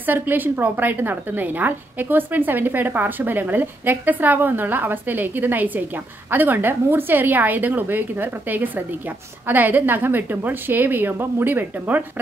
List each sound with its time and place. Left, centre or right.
0.0 s a woman's voice: right